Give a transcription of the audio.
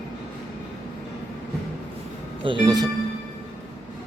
이거.